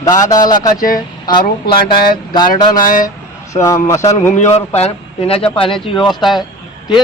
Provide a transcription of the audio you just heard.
10-10 लाखाचे RO plant आहेत, garden आहे, मसानभूमीवर पिण्याच्या पाण्याची व्यवस्था आहे. ते.